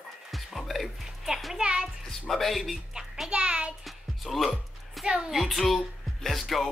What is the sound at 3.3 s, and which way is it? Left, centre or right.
Speech, right.